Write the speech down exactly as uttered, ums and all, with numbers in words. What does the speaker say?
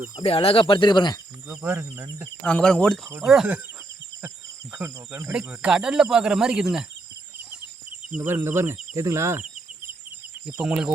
அப்படியே அழகாக படுத்துருக்கு பாருங்க. இங்க பாருங்க நண்டு. அங்கே பாருங்க ஓடுது. அப்படியே கடலில் பார்க்குற மாதிரி இருக்குதுங்க. இங்கே பாருங்க, இங்கே பாருங்க, தெரியுதுங்களா? இப்போ உங்களுக்கு.